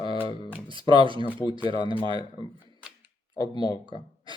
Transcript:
Справжнього Путлера немає. Обмовка.